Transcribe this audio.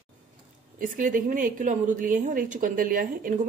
इसके लिए देखिए मैंने 1 किलो अमरूद लिए हैं और 1 चुकंदर लिया है। इनको।